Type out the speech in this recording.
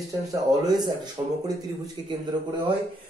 ডিস্টেন্সটা অলওয়েজ একটা সমকোণী ত্রিভুজকে কেন্দ্র করে হয়।